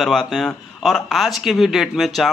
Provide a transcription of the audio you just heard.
करवाते हैं। और आज के भी डेट में चार।